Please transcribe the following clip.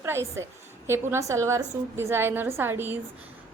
Price आहे. हे पुन्हा सलवार सूट, डिझायनर साडीज.